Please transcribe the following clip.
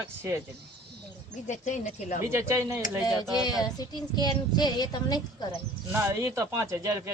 છે જ નહીં. બીજે ચઈ નથી લાવવું. બીજે ચઈ નહીં લઈ જતા. જે સીટી સ્કેન છે એ તમને કરાયું? ના, એ તો 5000 રૂપિયા.